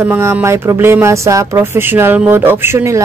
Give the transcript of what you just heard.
Sa mga may problema sa professional mode option nila.